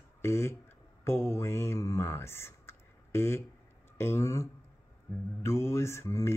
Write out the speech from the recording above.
E poemas. E em